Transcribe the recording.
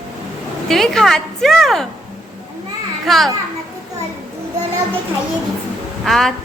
তুমি খাচ্ছ? খাও। খাইয়ে দিচ্ছি। আচ্ছা।